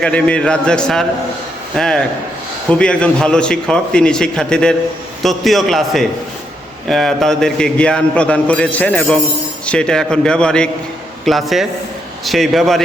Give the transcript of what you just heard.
একাডেমির রাজ্জাক স্যার, হ্যাঁ, খুবই একজন ভালো শিক্ষক। তিনি শিক্ষার্থীদের তত্ত্বীয় ক্লাসে তাদেরকে জ্ঞান প্রদান করেছেন এবং সেটা এখন ব্যবহারিক ক্লাসে সেই ব্যবহারিক।